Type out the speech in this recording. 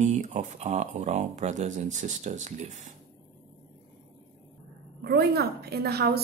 Of our Oraon brothers and sisters live. Growing up in the house